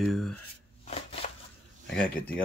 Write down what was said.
I gotta get the